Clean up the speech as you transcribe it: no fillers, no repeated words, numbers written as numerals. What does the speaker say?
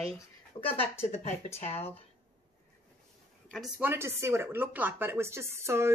We'll go back to the paper towel. I just wanted to see what it would look like, but it was just so